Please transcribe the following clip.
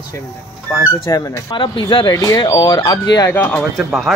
5 से 6 मिनट। हमारा pizza ready है और अब ये आएगा ओवन से बाहर।